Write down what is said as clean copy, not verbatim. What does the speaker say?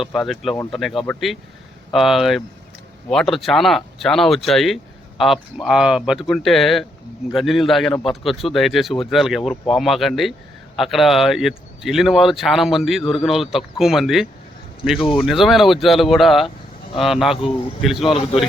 ప్రాజెక్టులో ఉంటున్నాయి కాబట్టి వాటర్ చాలా చాలా వచ్చాయి. బతుకుంటే గంజి నీళ్ళు తాగిన బతకొచ్చు. దయచేసి వజ్రాలకు ఎవరు పోమాకండి. అక్కడ వెళ్ళిన వాళ్ళు చాలా మంది, దొరికిన వాళ్ళు తక్కువ మంది. మీకు నిజమైన వజ్రాలు కూడా నాకు తెలిసిన వాళ్ళకి దొరికి.